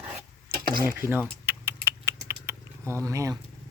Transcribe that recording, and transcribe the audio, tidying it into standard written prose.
นี่พี่น้อง หอมแฮง